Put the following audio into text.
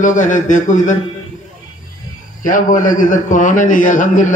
लोग हैं ना, देखो इधर क्या बोला कि इधर कोरोना नहीं है, अल्हम्दुलिल्लाह।